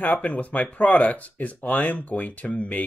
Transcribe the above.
Happen with my products is I am going to make